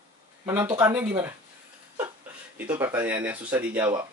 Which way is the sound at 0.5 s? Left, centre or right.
Centre.